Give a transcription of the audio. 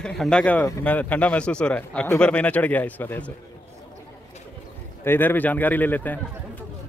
ठंडा महसूस हो रहा है, अक्टूबर महीना चढ़ गया है इस वजह से। तो इधर भी जानकारी ले लेते हैं।